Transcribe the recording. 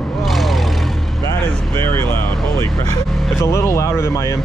Whoa, that is very loud. Holy crap. It's a little louder than my